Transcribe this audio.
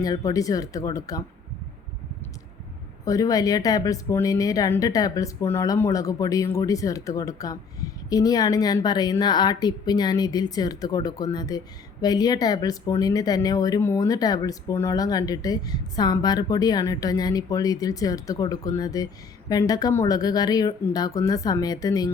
മഞ്ഞൾപ്പൊടി ചേർത്ത് കൊടുക്കാം. ഒരു വലിയ ടേബിൾ സ്പൂണിന് 2 ടേബിൾ സ്പൂണോളം മുളക് പൊടിയും കൂടി ചേർത്ത് കൊടുക്കാം. ഇനിയാണ് ഞാൻ പറയുന്ന ആ ടിപ്പ് ഞാൻ ഇതിൽ ചേർത്ത് കൊടുക്കുന്നത്. വലിയ ടേബിൾ സ്പൂണിന് തന്നെ ഒരു 3 ടേബിൾ സ്പൂണോളം കണ്ടിട്ട് സാമ്പാർ പൊടിയാണ് കേട്ടോ ഞാനിപ്പോൾ ഇതിൽ ചേർത്ത് കൊടുക്കുന്നത്. വെണ്ടക്ക മുളക് കറി ഉണ്ടാക്കുന്ന സമയത്ത്.